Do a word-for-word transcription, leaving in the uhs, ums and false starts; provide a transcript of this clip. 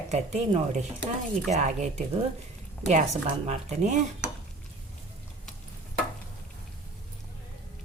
ಆಕೈತಿ ನೋಡಿ. ಈಗ ಆಗೈತಿ ಇದು. ಗ್ಯಾಸ್ ಬಂದ್ ಮಾಡ್ತೀನಿ.